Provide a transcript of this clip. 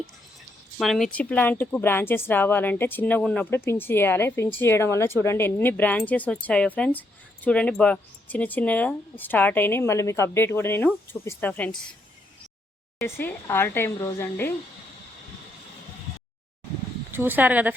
మన మిర్చి ప్లాంట్కు బ్రాంచెస్ రావాలంటే చిన్నగా ఉన్నప్పుడు పించ్ చేయాలి. పించ్ చేయడం వల్ల చూడండి ఎన్ని బ్రాంచెస్ వచ్చాయో ఫ్రెండ్స్. చూడండి, చిన్న చిన్నగా స్టార్ట్ అయినాయి. మళ్ళీ మీకు అప్డేట్ కూడా నేను చూపిస్తాను ఫ్రెండ్స్. వచ్చేసి ఆల్ టైమ్ రోజు అండి. చూసారు కదా.